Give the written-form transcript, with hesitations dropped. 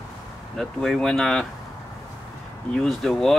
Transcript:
That way when I use the water.